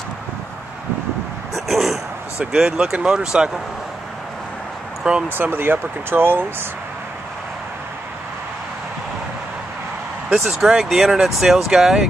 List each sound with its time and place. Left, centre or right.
1.5 s a sound: centre
2.5 s speech: centre
5.3 s speech: right
10.4 s speech: centre